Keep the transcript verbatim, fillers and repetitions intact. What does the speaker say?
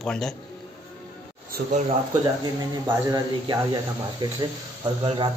Pond है। सो कल रात को जाके मैंने बाजरा लेके आ गया था मार्केट से, और कल रात।